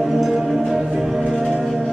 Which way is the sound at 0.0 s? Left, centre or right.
Centre.